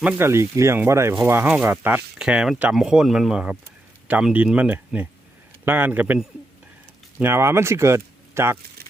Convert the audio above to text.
มันก็หลีกเลี่ยงบ่ได้เพราะว่าเฮาก็ตัดแค่มันจำโค่นมันมาครับจำดินมันเนี่ยนี่ แล้วอันก็เป็น หญ้าหวานมันสิเกิดจาก